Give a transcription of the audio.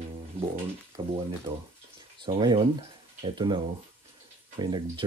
Buong kabuuan nito. So ngayon, eto na oh. May nag